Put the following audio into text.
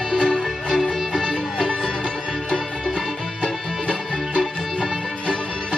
(no speech)